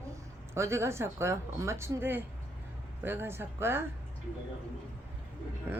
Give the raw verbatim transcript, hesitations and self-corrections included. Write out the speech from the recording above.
어디 가서 잘 거야? 엄마 침대 왜 가서 잘 거야? 응?